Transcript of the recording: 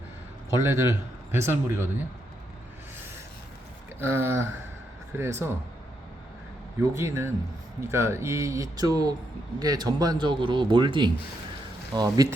벌레들 배설물이거든요. 그래서 여기는 그러니까 이쪽에 전반적으로 몰딩 밑에.